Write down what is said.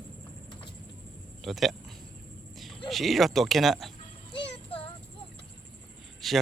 Tuav thiab. Siv zog tuav kiag na. Siv zog.